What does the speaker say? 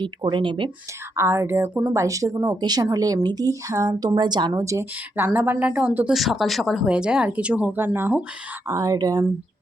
করে নেবে। আর কোনো বাড়িতে কোনো ওকেশান হলে এমনিতেই তোমরা জানো যে রান্নাবান্নাটা অন্তত সকাল সকাল হয়ে যায়, আর কিছু হোক আর না হোক। আর।